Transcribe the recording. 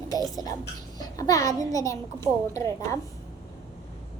Guys ഇടാം. അപ്പോൾ ആദ്യം തന്നെ നമുക്ക് പൗഡർ ഇടാം.